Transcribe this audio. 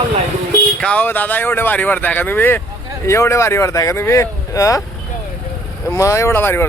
का हो दादा, एवढे भारी भरताय का तुम्ही? एवढे भारी भरताय का तुम्ही? हा? मग एवढा भारी भरताय.